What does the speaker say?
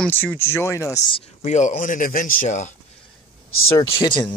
To join us. We are on an adventure. Sir Kitten.